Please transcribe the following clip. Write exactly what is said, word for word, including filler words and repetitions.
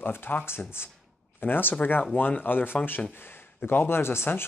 of toxins. And I also forgot one other function. The gallbladder is essential.